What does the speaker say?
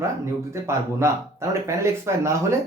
নিয়োগ দিতে পারবো না। তার মানে প্যানেল এক্সপায়ার না হলে।